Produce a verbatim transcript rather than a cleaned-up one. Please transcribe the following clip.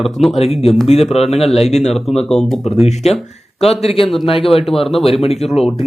നടത്തുന്നു, അല്ലെങ്കിൽ ഗംഭീര പ്രകടനങ്ങൾ ലൈവിൽ നടത്തുന്നൊക്കെ നമുക്ക് പ്രതീക്ഷിക്കാം. കാത്തിരിക്കാൻ. നിർണായകമായിട്ട് മാറുന്ന വരും മണിക്കൂറുള്ള വോട്ടിംഗ്.